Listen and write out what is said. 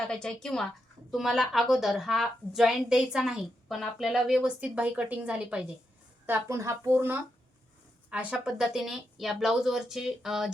टाकायचा आहे किंवा तुम्हाला अगोदर हा जॉईंट द्यायचा नाही, पण आपल्याला व्यवस्थित बाही कटिंग झाली पाहिजे. तर आपण हा पूर्ण अशा पद्धतीने या ब्लाऊजवरची.